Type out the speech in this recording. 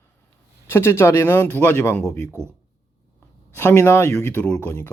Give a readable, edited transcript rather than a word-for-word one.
첫째 자리는 두 가지 방법이 있고 3이나 6이 들어올 거니까.